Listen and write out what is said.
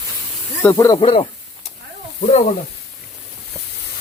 Sir, पुढे राव, पुढे राव, पुढे राव. गोल्डन.